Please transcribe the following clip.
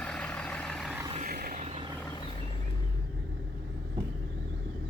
(no speech)